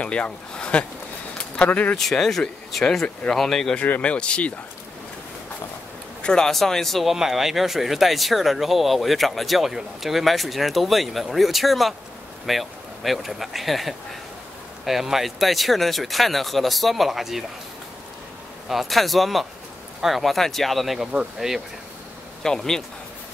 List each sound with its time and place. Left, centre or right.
0.0 s speech: centre
2.0 s speech: centre
3.8 s speech: left
6.2 s speech: centre
18.7 s speech: centre
22.4 s speech: centre